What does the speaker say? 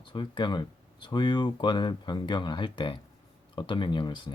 소유권을 변경을 할 때 어떤 명령을 쓰냐?